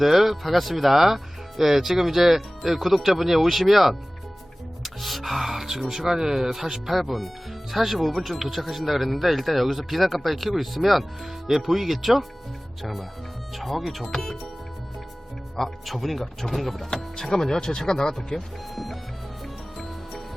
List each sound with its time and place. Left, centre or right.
0.0 s speech: centre
15.5 s speech: centre
16.9 s speech: centre
18.3 s speech: centre